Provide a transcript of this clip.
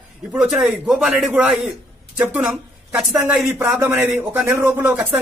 ఇప్పుడు వచ్చిన ఈ గోపాల్ రెడ్డి కూడా చెప్తున్నాం, ఖచ్చితంగా ఇది ప్రాబ్లం అనేది ఒక నెల రోజుల్లో ఖచ్చితంగా.